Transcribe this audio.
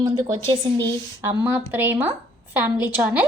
ముందుకు వచ్చేసింది అమ్మ ప్రేమ ఫ్యామిలీ ఛానల్.